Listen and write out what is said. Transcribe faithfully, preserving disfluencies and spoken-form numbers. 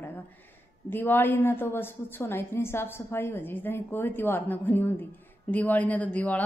पड़ेगा। दिवाली ने तो बस पूछो ना, इतनी साफ सफाई हो जी, इतनी कोई त्योहार ना कोनी होती। दिवाली ने तो दिवाला।